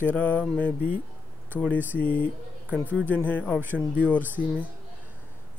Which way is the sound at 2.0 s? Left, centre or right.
Left.